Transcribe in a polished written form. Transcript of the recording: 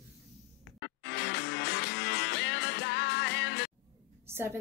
7.